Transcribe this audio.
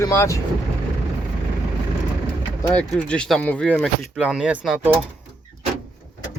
Trzymać. Tak jak już gdzieś tam mówiłem, jakiś plan jest na to.